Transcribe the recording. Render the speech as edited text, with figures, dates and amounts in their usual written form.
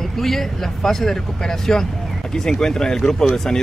Concluye la fase de recuperación. Aquí se encuentra el grupo de sanidad.